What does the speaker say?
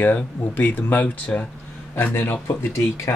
Will be the motor, and then I'll put the DK.